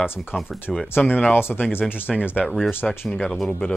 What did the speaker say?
Got some comfort to it. Something that I also think is interesting is that rear section. You got a little bit